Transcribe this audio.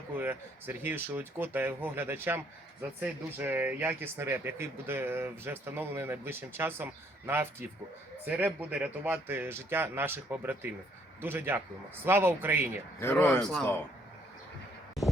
Дякую Сергію Шелудьку та його глядачам за цей дуже якісний РЕБ, який буде вже встановлений найближчим часом на автівку. Цей РЕБ буде рятувати життя наших побратимів. Дуже дякуємо. Слава Україні! Героям слава!